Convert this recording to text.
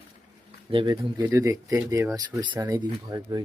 দেবে ধূমকেতু দেখতে দেবাস পরিস্থানে দিন ভয়।